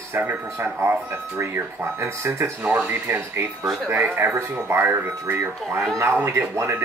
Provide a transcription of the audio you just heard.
70% off a 3-year plan. And since it's NordVPN's 8th birthday, every single buyer of a 3-year plan will not only get one additional